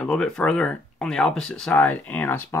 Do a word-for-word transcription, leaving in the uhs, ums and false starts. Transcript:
A little bit further on the opposite side, and I spotted